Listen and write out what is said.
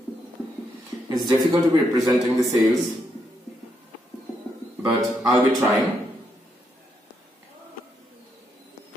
It's difficult to be representing the sales, but I'll be trying.